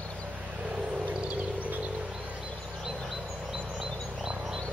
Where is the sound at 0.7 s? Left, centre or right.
Right.